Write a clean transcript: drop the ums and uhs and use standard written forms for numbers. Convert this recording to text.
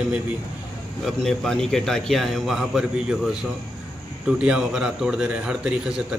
में भी अपने पानी के टाकियाँ हैं, वहाँ पर भी जो है सो टूटियाँ वगैरह तोड़ दे रहे हैं। हर तरीके से।